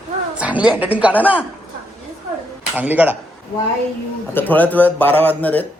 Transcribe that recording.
चांगली हँडरायटिंग काढा ना, चांगली काढा. आता थोड्याच वेळात 12 वाजणार आहेत.